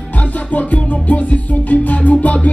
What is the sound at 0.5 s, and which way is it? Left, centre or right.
Music, left.